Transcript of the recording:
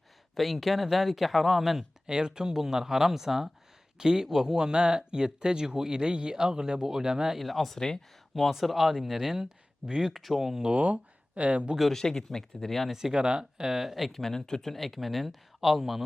Fe in kâne zâlike haramen, eğer tüm bunlar haramsa ki ve huve mâ yettecihu ileyhi aglebu ulemâ'il asri, muasır alimlerin büyük çoğunluğu bu görüşe gitmektedir. Yani sigara ekmenin, tütün ekmenin, almanın.